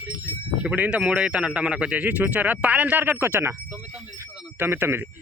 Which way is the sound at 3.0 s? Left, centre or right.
Right.